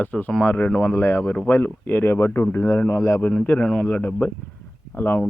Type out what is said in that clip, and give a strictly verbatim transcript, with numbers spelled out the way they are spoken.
సుమారు రెండు వందల యాభై రూపాయలు ఏరియా బట్టి ఉంటుంది. రెండు వందల యాభై నుంచి రెండు వందల డెబ్బై అలా.